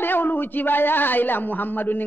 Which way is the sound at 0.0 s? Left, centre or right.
Left.